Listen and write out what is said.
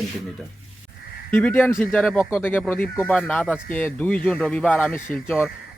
Centimetre. TV10 শিলচরের পক্ষ থেকে প্রদীপ কুমার নাথ। আজকে 2 জুন রবিবার আমি শিলচর।